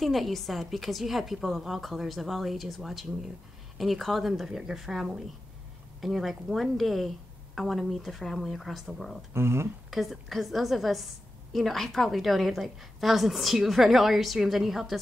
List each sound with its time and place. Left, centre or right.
0.0 s a woman's voice: centre
9.3 s speech: right
9.8 s a woman's voice: centre